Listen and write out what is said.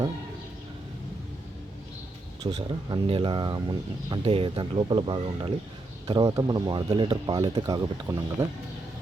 చూసారా, అన్నీ ఎలా అంటే దాని లోపల బాగా ఉండాలి. తర్వాత మనము అర్ధ లీటర్ పాలు అయితే కాగబెట్టుకున్నాం కదా.